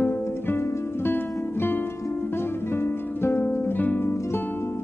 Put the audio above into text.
(no speech)